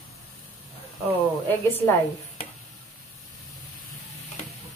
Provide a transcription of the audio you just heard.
Oh, egg is life.